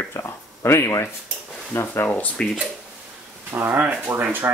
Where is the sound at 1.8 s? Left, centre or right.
Left.